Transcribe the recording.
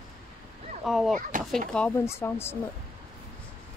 Oh look, I think Corbyn's found something.